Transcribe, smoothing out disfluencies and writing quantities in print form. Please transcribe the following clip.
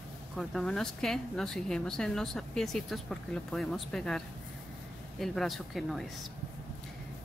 Acordémonos que nos fijemos en los piecitos porque lo podemos pegar el brazo que no es.